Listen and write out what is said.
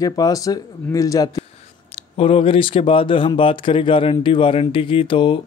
के पास मिल जाती। और अगर इसके बाद हम बात करें गारंटी वारंटी की, तो।